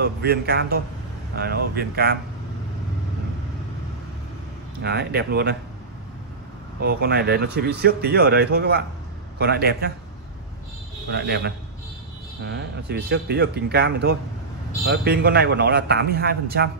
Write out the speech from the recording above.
Ở viền cam thôi. Đấy, nó ở viền cam. Đấy, đẹp luôn này. Ồ, con này đấy nó chỉ bị xước tí ở đấy thôi các bạn. Còn lại đẹp nhá. Còn lại đẹp này. Đấy, nó chỉ bị xước tí ở kính cam này thôi. Đấy, pin con này của nó là 82%.